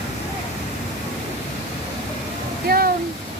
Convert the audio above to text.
Yun.